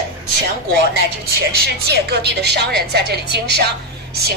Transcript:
全国乃至全世界各地的商人在这里经商。形。